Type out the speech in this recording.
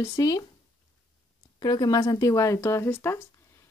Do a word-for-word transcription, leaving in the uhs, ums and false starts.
Sí, creo que más antigua de todas estas.